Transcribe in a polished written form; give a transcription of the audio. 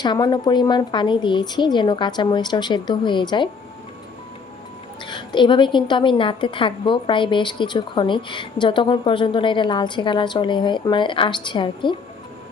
সামান্য পরিমাণ পানি দিয়েছি যেন কাঁচামরিচটাও সেদ্ধ হয়ে যায়। তো এভাবে কিন্তু আমি নাড়তে থাকবো প্রায় বেশ কিছুক্ষণই, যতক্ষণ পর্যন্ত না এটা লালচে কালার চলে হয়ে মানে আসছে আর কি।